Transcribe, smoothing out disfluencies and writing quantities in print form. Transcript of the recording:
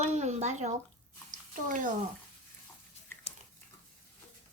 이거는 맛이 없어요.